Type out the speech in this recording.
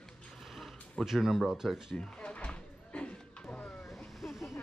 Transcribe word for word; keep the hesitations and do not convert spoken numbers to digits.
What's your number? I'll text you.